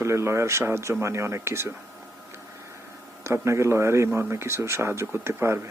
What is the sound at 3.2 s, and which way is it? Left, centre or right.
Speech, right.